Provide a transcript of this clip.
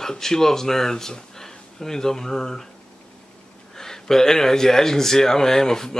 She loves nerds. That means I'm a nerd. But anyways, yeah, as you can see, I am a